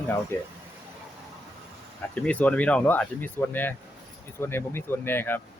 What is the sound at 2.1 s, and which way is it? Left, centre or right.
Speech, centre.